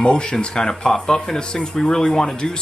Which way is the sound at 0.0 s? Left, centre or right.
Left.